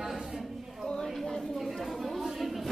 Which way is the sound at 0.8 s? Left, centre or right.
Left.